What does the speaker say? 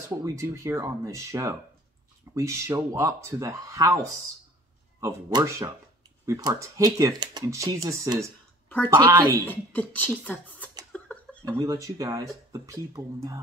That's what we do here on this show. We show up to the house of worship. We partaketh in Jesus's body. The Jesus. And we let you guys, the people, know.